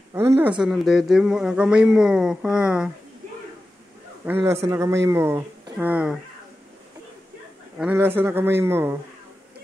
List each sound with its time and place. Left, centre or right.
0.1 s speech: centre
4.3 s speech: centre
7.8 s speech: centre